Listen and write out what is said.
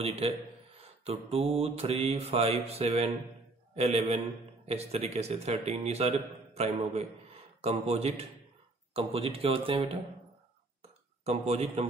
है तो 2, 3, 5, 7, 11 इस तरीके से 13, ये सारे प्राइम हो गए। कंपोजिट क्या होते हैं बेटा? Composite number.